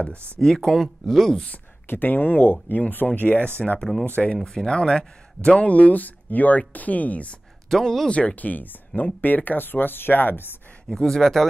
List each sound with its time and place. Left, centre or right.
0.4 s speech: centre
1.9 s speech: left
4.4 s speech: centre; by 7.3 s left
7.7 s speech: centre
8.1 s speech: left
10.9 s speech: centre